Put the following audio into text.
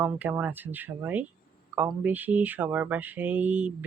কেমন আছেন সবাই? কম বেশি সবার বাসায়।